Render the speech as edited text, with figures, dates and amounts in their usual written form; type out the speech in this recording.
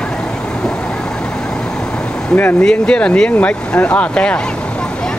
នេះនាងទៀតអានាងមិនអត់តែ។